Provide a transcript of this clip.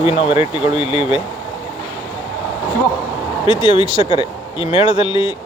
ಹೂವಿನ ವೆರೈಟಿಗಳು ಇಲ್ಲಿ ಇವೆ. ಪ್ರೀತಿಯ ವೀಕ್ಷಕರೇ, ಈ ಮೇಳದಲ್ಲಿ.